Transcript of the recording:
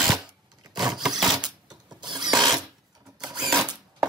(no speech)